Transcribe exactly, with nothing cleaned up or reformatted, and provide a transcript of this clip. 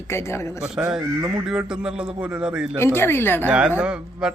ആയിട്ട് നടക്കുന്നത്. പക്ഷെ ഇന്ന് മുടി വെട്ടുന്നുള്ളത് പോലും അറിയില്ല. എനിക്കറിയില്ലടാ. ഞാൻ.